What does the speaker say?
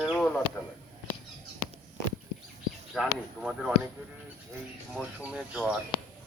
লজ্জা লাগে। জানি তোমাদের অনেকেরই এই মৌসুমে জ্বর।